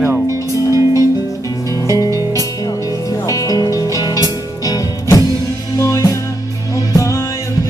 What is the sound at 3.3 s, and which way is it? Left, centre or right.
Music, left.